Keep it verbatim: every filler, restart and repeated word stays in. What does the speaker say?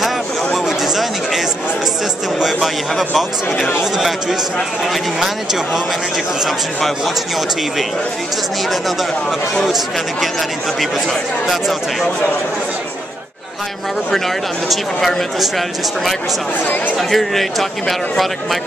Have, what we're designing is a system whereby you have a box where you have all the batteries and you manage your home energy consumption by watching your T V. You just need another approach to kind of get that into people's homes. That's our take. Hi, I'm Robert Bernard. I'm the Chief Environmental Strategist for Microsoft. I'm here today talking about our product,